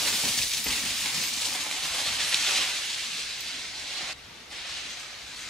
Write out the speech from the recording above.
(no speech)